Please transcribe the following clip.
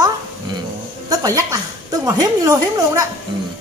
Tức là dắt là tức mà hiếm như hiếm luôn đó.